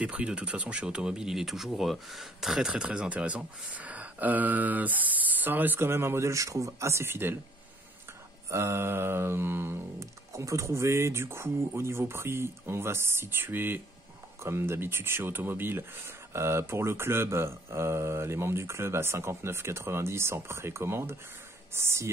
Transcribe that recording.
Prix de toute façon chez Automobile, il est toujours très très très intéressant. Ça reste quand même un modèle, je trouve, assez fidèle. Qu'on peut trouver, du coup, au niveau prix, on va se situer, comme d'habitude chez Automobile, pour le club, les membres du club à 59,90 en précommande. Si